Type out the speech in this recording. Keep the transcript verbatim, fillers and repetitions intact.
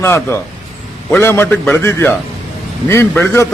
ಅದು ಒಳ್ಳೆ ಮಟ್ಟಕ್ಕೆ ಬೆಳೆದಿದ್ಯಾ ನೀನ್ ಬೆಳೆದಿರೋ.